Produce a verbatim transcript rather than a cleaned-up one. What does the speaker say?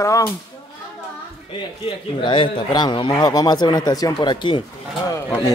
Mira esta, espérame, vamos a, vamos a hacer una estación por aquí. Oh, mira.